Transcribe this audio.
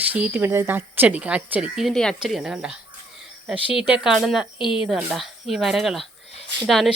Sheet പിന്നെ ഇത് അച്ചടി ഇതിന്റെ അച്ചടി കണ്ട ഷീറ്റെ കാണുന്ന ഈ ഇത് കണ്ട ഈ വരകളാണ്. ഇതാണ്.